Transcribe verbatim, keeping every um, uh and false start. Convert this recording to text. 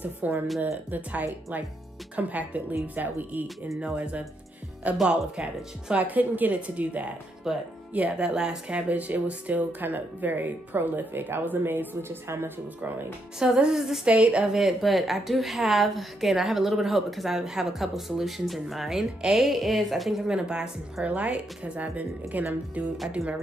To form the, the tight, like compacted leaves that we eat and know as a, a ball of cabbage. So I couldn't get it to do that, but yeah, that last cabbage, it was still kind of very prolific. I was amazed with just how much it was growing. So this is the state of it, but I do have, again, I have a little bit of hope because I have a couple solutions in mind. A is I think I'm gonna buy some perlite because I've been, again, I'm do I do my